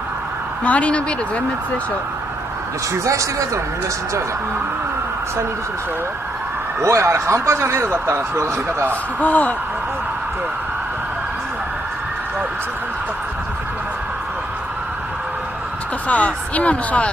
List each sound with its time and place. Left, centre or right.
0.7 s speech: left
2.9 s speech: right
6.8 s speech: right
9.2 s speech: left
16.1 s speech: left